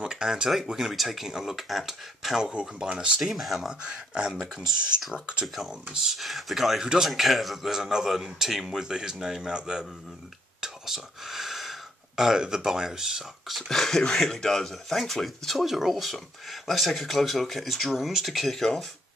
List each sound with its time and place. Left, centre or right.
0.1 s speech: centre
2.6 s speech: centre
3.3 s speech: centre
3.8 s speech: right
5.7 s speech: centre
6.8 s speech: centre
7.1 s speech: centre; by 9.8 s right
10.6 s whispering: centre
12.4 s speech: centre
13.5 s speech: centre